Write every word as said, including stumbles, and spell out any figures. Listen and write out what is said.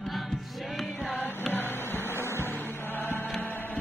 Ang sinag ng buhay.